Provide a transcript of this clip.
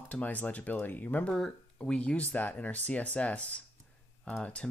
Optimize legibility. You remember we used that in our CSS to